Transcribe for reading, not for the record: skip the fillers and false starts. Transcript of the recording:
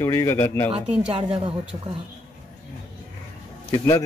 चोरी का घटना हुआ? हाँ, 3-4 जगह हो चुका है। कितना?